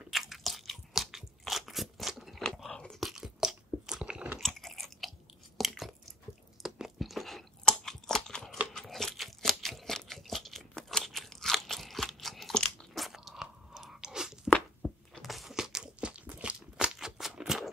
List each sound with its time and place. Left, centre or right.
0.1 s crunch: centre
2.4 s biting: centre
3.0 s crunch: centre
4.4 s chewing: centre
5.6 s a sound: centre
6.6 s chewing: centre
7.6 s crunch: centre
12.9 s chewing: centre
14.8 s a sound: centre
15.2 s crunch: centre
15.5 s a sound: centre
16.0 s crunch: right
16.8 s shuffling cards: centre
17.5 s horse: centre